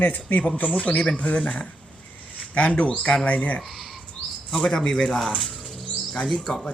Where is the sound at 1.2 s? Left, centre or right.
Left.